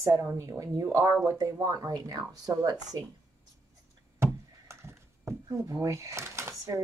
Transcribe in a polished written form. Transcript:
Set on you, and you are what they want right now. So let's see. Oh boy, it's very